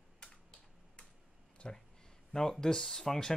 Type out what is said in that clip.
Sorry. Now this function